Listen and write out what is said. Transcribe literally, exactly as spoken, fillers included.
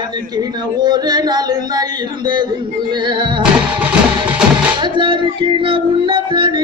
நான் ஒரு நாள் நான் இருந்ததில்லை. ராஜாவுக்கு நான் உன்னை.